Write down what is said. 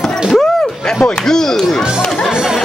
Woo! That boy good.